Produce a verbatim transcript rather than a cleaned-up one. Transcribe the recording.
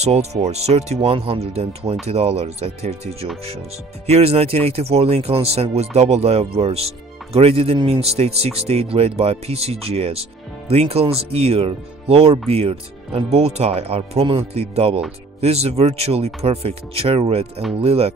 Sold for thirty-one hundred twenty dollars at Heritage Auctions. Here is nineteen eighty-four Lincoln cent with double die obverse, graded in Mint State sixty-eight red by P C G S. Lincoln's ear, lower beard, and bow tie are prominently doubled. This is a virtually perfect cherry red and lilac.